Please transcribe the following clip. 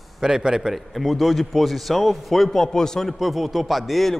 Peraí, peraí, peraí. Mudou de posição ou foi pra uma posição e depois voltou pra dele?